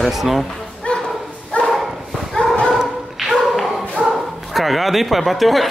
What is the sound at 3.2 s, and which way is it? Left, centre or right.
Dog, centre.